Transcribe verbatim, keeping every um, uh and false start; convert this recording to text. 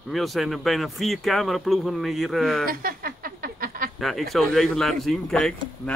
Inmiddels zijn er bijna vier cameraploegen hier. Uh... Ja, ik zal het even laten zien. Kijk.